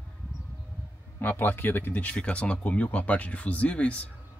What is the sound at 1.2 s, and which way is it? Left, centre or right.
Speech, left.